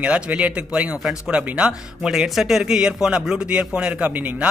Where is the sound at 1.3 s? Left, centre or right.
Centre.